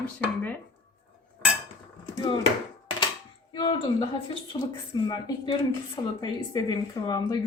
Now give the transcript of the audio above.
Şimdi yoğurdumda hafif sulu kısmından ekliyorum ki salatayı istediğim kıvamda.